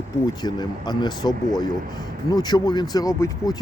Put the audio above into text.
Путіним, а не собою. Ну, чому він це робить Путін?